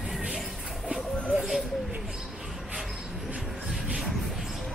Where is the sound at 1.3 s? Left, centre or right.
Centre.